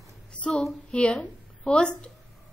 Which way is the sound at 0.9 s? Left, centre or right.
Centre.